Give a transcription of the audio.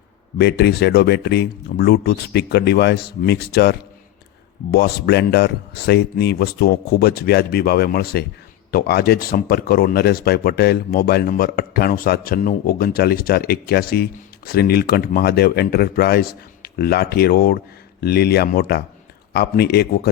Battery, shadow battery, Bluetooth speaker device, mixture, Bosch blender સહિતની વસ્તુઓ ખૂબ જ વ્યાજબી ભાવે મળશે. તો આજે જ સંપર્ક કરો Nareshbhai Patel, mobile number 98796 39481, Shri Nilkanth Mahadev enterprise, લાઠી રોડ, લીલિયા મોટા. આપની એક વખત.